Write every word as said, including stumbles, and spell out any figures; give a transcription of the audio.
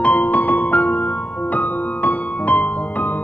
(no speech)